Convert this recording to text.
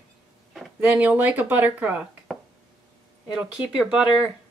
Then you'll like a Buttercrock. It'll keep your butter